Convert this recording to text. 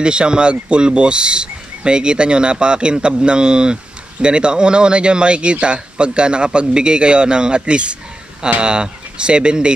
Siyang magpulbos. Makikita nyo, napakakintab ng ganito. Ang una-una nyo makikita pagka nakapagbigay kayo ng at least 7 days.